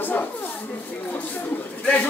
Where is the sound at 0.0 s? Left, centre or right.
Left.